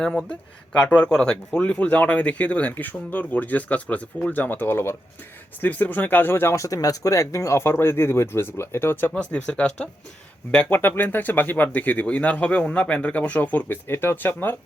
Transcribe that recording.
মধ্যে কাটওয়ার্ক করা থাকবে। ফুললি ফুল জামাটা আমি দেখিয়ে দেবো। দেখেন কি সুন্দর গর্জিয়াস কাজ করা আছে ফুল জামাতে অল ওভার। স্লিভসের পোর্শনে কাজ হবে জামার সাথে ম্যাচ করে, একদমই অফার প্রাইসে দিয়ে দেবো এই ড্রেসগুলো। এটা হচ্ছে আপনার স্লিভসের কাজটা, ব্যাক পার্টটা প্লেন থাকছে, বাকি পার্ট দেখিয়ে দিব। ইনার হবে ওন্না, প্যান্টের কাপড় সহ 4 পিস। এটা হচ্ছে আপনার।